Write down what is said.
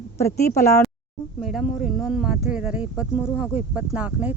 ಪ್ರತಿ ಫಲಾನು ಮೇಡಮ್ ಅವರು ಇನ್ನೊಂದು ಮಾತು ಹೇಳಿದ್ದಾರೆ, 23 ಹಾಗೂ 24ನೇ.